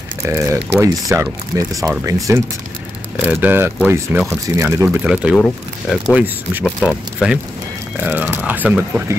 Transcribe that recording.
كويس سعره 149 سنت. ده كويس 150، يعني دول ب 3 يورو. كويس مش بطال، فاهم؟ أحسن ما تروح تجيب.